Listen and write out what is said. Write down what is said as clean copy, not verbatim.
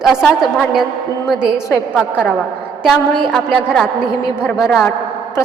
असाच भांड्यांमध्ये स्वयंपाक करावा. त्यामुळे आपल्या घरात नेहमी भरभराट.